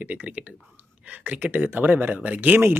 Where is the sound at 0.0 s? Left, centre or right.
Right.